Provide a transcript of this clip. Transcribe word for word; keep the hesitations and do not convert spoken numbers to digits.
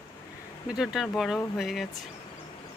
ভিডিওটা বড় হয়ে গেছে।